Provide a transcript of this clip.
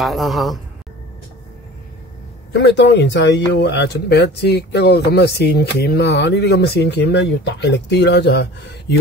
啦嚇。咁你當然就係要準備一個咁嘅線鉗啦嚇，呢啲咁嘅線鉗咧要大力啲啦，就係。如